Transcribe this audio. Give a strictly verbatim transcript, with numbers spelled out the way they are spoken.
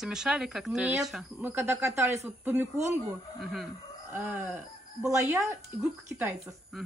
Мешали как-то? Нет, мы когда катались вот по Меконгу, Угу. э, была я и группа китайцев.